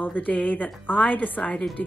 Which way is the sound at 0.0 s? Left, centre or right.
Left.